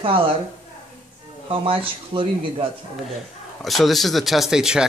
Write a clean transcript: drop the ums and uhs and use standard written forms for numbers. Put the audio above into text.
Color, how much chlorine we got over there. So this is the test they check.